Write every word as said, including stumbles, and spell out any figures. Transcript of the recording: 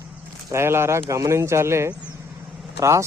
ప్రజలారా గమనించాలి. రాష్ట్ర.